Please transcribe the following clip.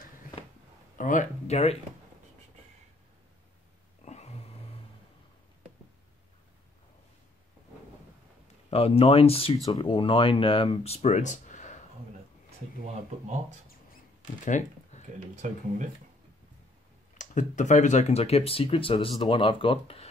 All right, Gary. 9 suits of, or 9 spirits. I'm going to take the one I bookmarked. Okay. Get a little token with it. The favor tokens are kept secret, so this is the one I've got.